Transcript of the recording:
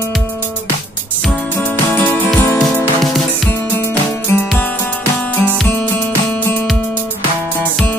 (no speech)